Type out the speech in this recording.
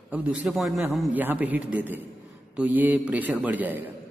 अब दूसरे पॉइंट में हम यहाँ पे हीट देते हैं तो ये प्रेशर बढ़ जाएगा।